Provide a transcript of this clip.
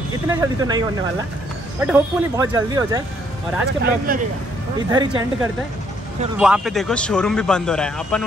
इतने जल्दी तो नहीं होने वाला, बट होपफुली बहुत जल्दी हो जाए। और आज के ब्लॉग इधर ही एंड करते हैं। वहाँ पे देखो शोरूम भी बंद हो रहा है, अपन।